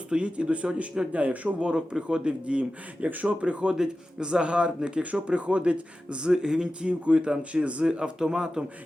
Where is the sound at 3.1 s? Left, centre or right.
Right.